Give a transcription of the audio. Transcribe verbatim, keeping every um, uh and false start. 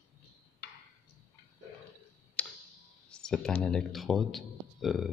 C'est un électrode. Euh,